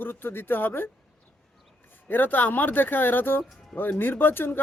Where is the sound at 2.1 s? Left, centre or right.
Left.